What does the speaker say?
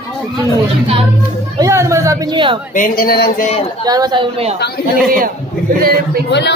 Ayan, ano masasabi niyo yan? 20 na lang sa'yo. Yan, ano masasabi mo yan? Ano yan? Walang.